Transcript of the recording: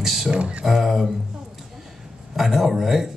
So, I know, right?